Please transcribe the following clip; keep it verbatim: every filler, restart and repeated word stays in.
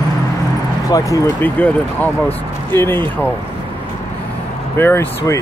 Looks like he would be good in almost any home. Very sweet.